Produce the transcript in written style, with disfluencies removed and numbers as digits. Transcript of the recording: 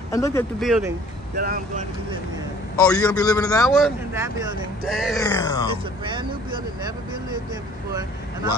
And look at the building that I'm going to be living in. Oh, you're gonna be living in that one? In that building. Damn. It's a brand new building, never been lived in before. And